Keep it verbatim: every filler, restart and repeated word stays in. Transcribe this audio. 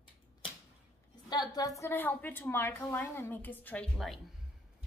That, that's gonna help you to mark a line and make a straight line.